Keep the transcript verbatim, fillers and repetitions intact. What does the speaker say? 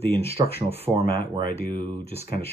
The instructional format where I do just kind of